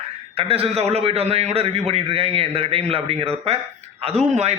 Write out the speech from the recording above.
கண்டஸ்டன்ஸாக உள்ளே போயிட்டு வந்தவங்க கூட ரிவ்யூ பண்ணிட்டு இருக்காங்க இந்த டைமில் அப்படிங்கிறப்ப அதுவும் வாய்ப்பு.